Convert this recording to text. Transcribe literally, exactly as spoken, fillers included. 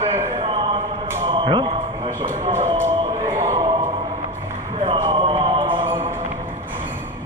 Really?